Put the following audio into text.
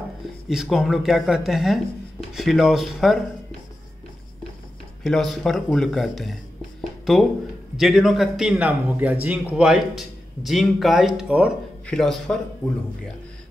इसको हम लोग क्या कहते हैं? फिलोसफर उल कहते हैं। तो ZnO का तीन नाम हो गया, zinc white, zincite और फिलोसफर उल हो गया।